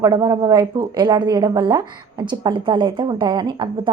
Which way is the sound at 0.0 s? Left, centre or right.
Centre.